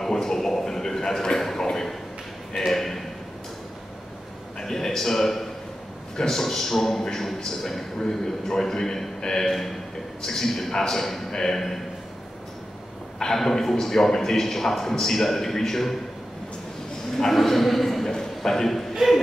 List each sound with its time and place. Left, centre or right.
0.1 s a man's voice: centre
2.7 s speech: centre
4.6 s a man's voice: centre
13.4 s a man's voice: centre
17.3 s speech: centre
18.0 s a sound: centre